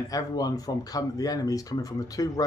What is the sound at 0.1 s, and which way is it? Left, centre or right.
Speech, left.